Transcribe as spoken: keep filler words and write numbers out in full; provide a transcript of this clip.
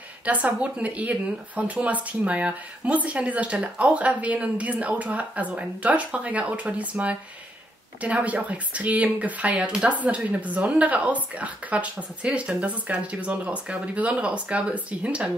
Das verbotene Eden von Thomas Thiemeyer. Muss ich an dieser Stelle auch erwähnen, diesen Autor, also ein deutschsprachiger Autor diesmal, den habe ich auch extrem gefeiert. Und das ist natürlich eine besondere Ausgabe. Ach Quatsch, was erzähle ich denn? Das ist gar nicht die besondere Ausgabe. Die besondere Ausgabe ist die hinter mir.